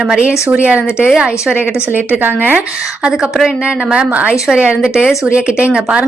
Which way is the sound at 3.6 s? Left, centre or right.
Right.